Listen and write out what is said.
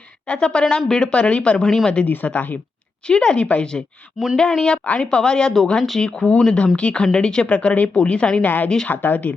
त्याचा परिणाम बीड, परळी, परभणीमध्ये दिसत आहे. चीड आली पाहिजे. मुंडे आणि पवार या दोघांची खून, धमकी, खंडणीचे प्रकरणे पोलीस आणि न्यायाधीश हाताळतील.